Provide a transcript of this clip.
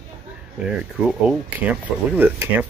Very cool. Old campfire. Look at that campfire.